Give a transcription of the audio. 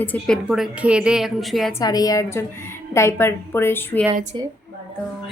পেট ভরে খেয়ে দিয়ে এখন শুয়ে আছে। আর এই একজন ডাইপার পরে শুয়ে আছে। তো।